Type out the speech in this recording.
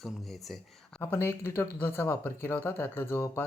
करून घ्यायचं आहे. आपण 1 लिटर दुधाचा वापर केला होता, त्यातलं जवळपास.